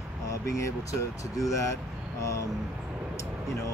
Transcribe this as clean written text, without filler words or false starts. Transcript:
Being able to do that, you know.